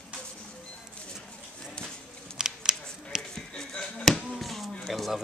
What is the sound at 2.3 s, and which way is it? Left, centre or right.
Scissors, centre.